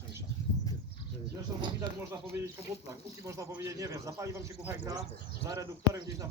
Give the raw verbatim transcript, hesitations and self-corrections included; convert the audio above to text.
Zresztą to widać, można powiedzieć, po butlach. Póki można powiedzieć, nie wiem, zapali wam się kuchenka za reduktorem gdzieś na